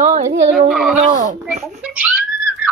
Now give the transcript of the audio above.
Thiaj zoo li no.